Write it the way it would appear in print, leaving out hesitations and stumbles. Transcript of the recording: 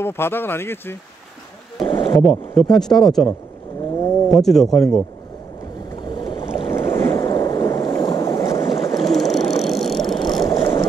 뭐 바닥은 아니겠지. 봐봐, 옆에 한치 따라왔잖아. 봤지, 저 가는 거.